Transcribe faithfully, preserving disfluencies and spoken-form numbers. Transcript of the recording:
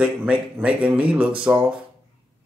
Make, making me look soft.